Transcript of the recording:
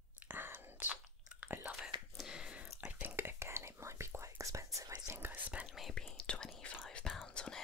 And I love it. I think again it might be quite expensive. I think I spent maybe £25 on it.